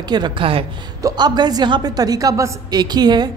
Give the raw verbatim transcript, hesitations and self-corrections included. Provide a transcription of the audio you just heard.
के रखा है। तो अब गाइज यहाँ पे तरीका बस एक ही है।